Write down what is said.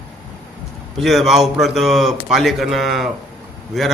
પછી આ ઉપરાંત પાલિકાના વેરા.